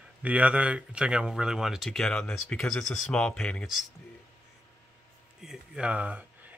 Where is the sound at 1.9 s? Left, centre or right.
Centre.